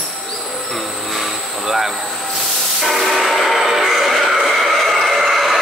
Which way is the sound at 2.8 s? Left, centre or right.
Centre.